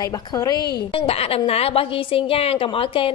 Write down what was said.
របស់ Curry និងបាក់ដំណើររបស់យីស៊ីងយ៉ាងកុំឲ្យគេ។